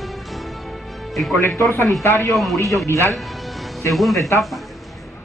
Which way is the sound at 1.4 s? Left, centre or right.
Left.